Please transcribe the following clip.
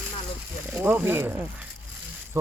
โอ้พี่